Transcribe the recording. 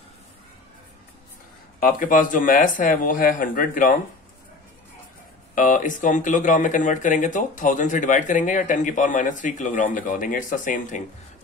आपके पास जो मास है वो है 100 ग्राम। इसको हम किलोग्राम में कन्वर्ट करेंगे तो 1000 से डिवाइड करेंगे या 10 की पावर -3 किलोग्राम लगा देंगे, it's the same thing.